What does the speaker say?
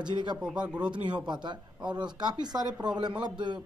जीरे का proper growth नहीं हो पाता है और काफ़ी सारे प्रॉब्लम, मतलब।